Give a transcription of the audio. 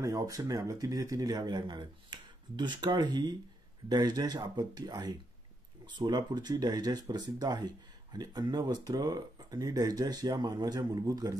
नाही, ऑप्शन नाही, आपल्याला तिन्ही तिन्ही लिहावे लागणार आहेत. दुष्काळ ही डॅश डॅश आपत्ती आहे. सोलापूरची डॅश डॅश प्रसिद्ध आहे आणि अन्न, वस्त्र आणि डॅश डॅश या मानवाच्या मूलभूत गरजा.